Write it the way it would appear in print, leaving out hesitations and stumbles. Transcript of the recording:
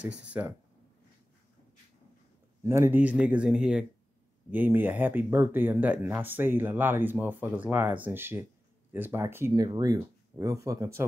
67. None of these niggas in here gave me a happy birthday or nothing. I saved a lot of these motherfuckers' lives and shit just by keeping it real. Real fucking tough.